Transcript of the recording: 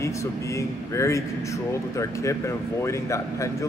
So being very controlled with our kip and avoiding that pendulum.